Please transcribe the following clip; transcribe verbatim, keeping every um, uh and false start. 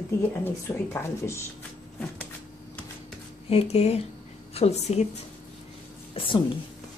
دي أنا سوعت على الوجه. هيك خلصت الصينية.